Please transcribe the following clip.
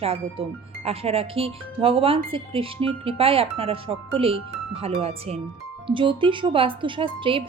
স্বাগতম। আশা রাখি ভগবান শ্রীকৃষ্ণের কৃপায় আপনারা সকলেই ভালো আছেন। জ্যোতিষ ও বাস্তুশাস্ত্রে।